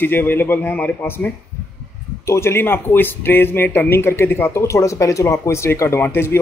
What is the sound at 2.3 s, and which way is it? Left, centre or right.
Speech, left.